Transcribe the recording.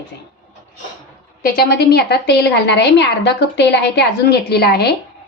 त्याच्यामध्ये मी आता तेल घालणार आहे. मी अर्धा कप तेल आहे ते अजून घेतलेलं आहे.